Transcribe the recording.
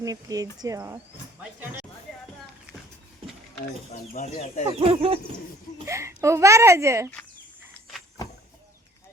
Please. ઉભા રહેજે.